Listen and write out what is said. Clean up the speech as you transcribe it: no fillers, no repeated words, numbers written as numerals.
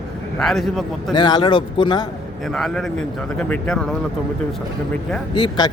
రాయలసీమకు మొత్తం నేను ఆల్రెడీ ఒప్పుకున్నా. నేను ఆల్రెడీ సంతకం పెట్టా, 299 సంతకం పెట్టా. ఈ.